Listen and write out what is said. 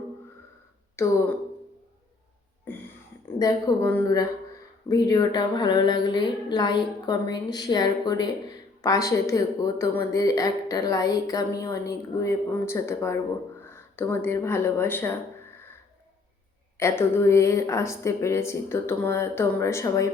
তো দেখো বন্ধুরা, ভিডিওটা ভালো লাগলে like, comment, share করে পাশে থেকো। তোমাদের একটা লাইক আমি অনেক দূরে পৌঁছাতে পারবো। তোমাদের ভালোবাসা এত দূরে আসতে পেরেছি, তো তোমরা সবাই।